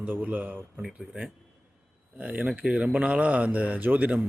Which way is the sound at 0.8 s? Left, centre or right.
Centre.